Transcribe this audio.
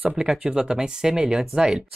aplicativos lá também semelhantes a ele.